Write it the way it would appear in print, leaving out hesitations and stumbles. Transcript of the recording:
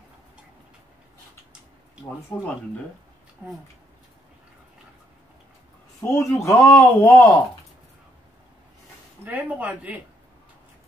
이거 완전 소주 안주인데? 응. 소주가 와! 내일 먹어야지.